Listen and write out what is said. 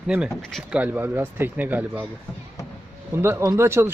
Tekne mi? Küçük galiba, biraz tekne galiba bu. Onda çalış.